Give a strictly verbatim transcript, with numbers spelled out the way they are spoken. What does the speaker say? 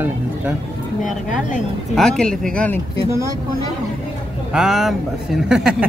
Está. Me regalen. Si no, ah, que les regalen. Si no, no hay conejo. Ah, si no.